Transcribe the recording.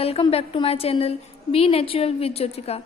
Welcome back to my channel Be Natural with Jyotika.